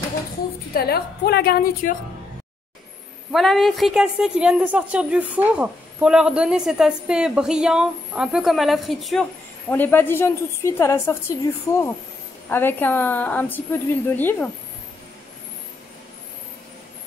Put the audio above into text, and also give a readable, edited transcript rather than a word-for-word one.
Je vous retrouve tout à l'heure pour la garniture. Voilà mes fricassés qui viennent de sortir du four. Pour leur donner cet aspect brillant, un peu comme à la friture, on les badigeonne tout de suite à la sortie du four avec un petit peu d'huile d'olive.